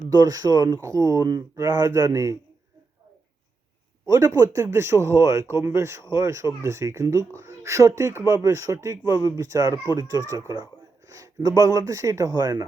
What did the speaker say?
ধর্ষণ, খুন, রাহাজানি ওইটা প্রত্যেক দেশে হয়, কম বেশ হয় সব দেশেই, কিন্তু সঠিকভাবে বিচার পরিচর্যা করা হয়। কিন্তু বাংলাদেশে এটা হয় না।